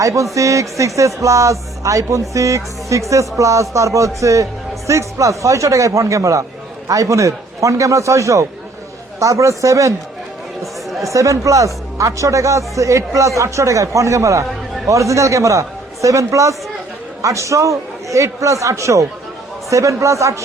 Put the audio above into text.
iPhone 6, 6s Plus, iPhone 6, 6s Plus, তারপর হচ্ছে 6 plus 600 টাকায় ফ্রন্ট ক্যামেরা, আইফোনের ফ্রন্ট ক্যামেরা 600। তারপরে 7, 7 প্লাস 800 টাকা, 8 প্লাস 800 টাকায় front camera, original camera. 7 Plus 800, 8 Plus 800, 7 Plus 800।